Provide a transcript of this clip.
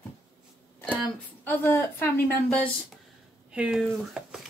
Other family members who